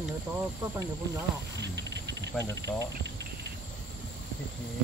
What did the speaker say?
Có phải được con nhỏ. Phải được to.